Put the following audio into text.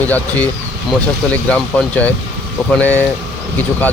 যাচ্ছি মহিষাস্থলী গ্রাম পঞ্চায়েত, ওখানে কিছু কাজ।